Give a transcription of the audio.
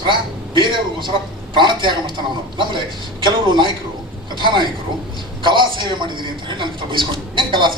ಬೇರೆಯವ್ರಿಗೋಸ್ಕರ ಪ್ರಾಣತ್ಯಾಗ ಮಾಡ್ತಾನೆ ಅವನು. ನಮ್ಮಲ್ಲಿ ಕೆಲವರು ನಾಯಕರು, ಕಥಾನಾಯಕರು ಕಲಾ ಸೇವೆ ಮಾಡಿದ್ದೀನಿ ಅಂತ ಹೇಳಿ ನನ್ನ ಹತ್ರ ಬೈಸ್ಕೊಂಡು, ಏನು ಕಲಾ.